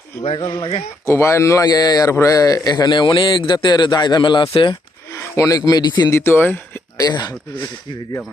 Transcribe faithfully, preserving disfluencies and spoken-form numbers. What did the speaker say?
কোবাইন লাগে। এরপরে এখানে অনেক জাতের দায় ঝামেলা আছে, অনেক মেডিসিন দিতে হয়। কি।